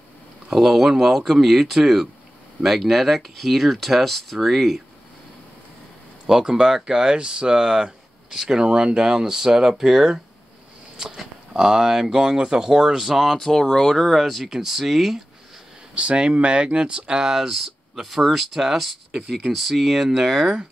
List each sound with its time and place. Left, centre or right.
0.5 s speech: centre
6.2 s speech: centre
11.5 s speech: centre
13.0 s speech: centre
13.4 s speech: centre
14.4 s speech: centre
15.9 s speech: right
17.2 s speech: centre